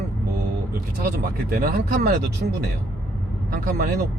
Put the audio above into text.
뭐 이렇게 차가 좀 막힐 때는 한 칸만 해도 충분해요. 한 칸만 해놓고.